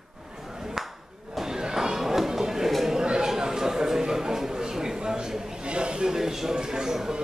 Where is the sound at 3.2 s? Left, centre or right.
Centre.